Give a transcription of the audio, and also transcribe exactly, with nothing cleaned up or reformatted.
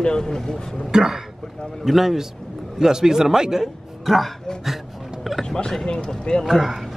Your name is. You gotta speak into the mic, gang. My shit hanging for fair life.